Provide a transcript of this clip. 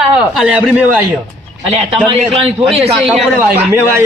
આ લેબડી મેં વાઈ. અલ્યા, તમારી એકલાની થોડી હશે યાર. કોને વાઈ? મેં વાઈ.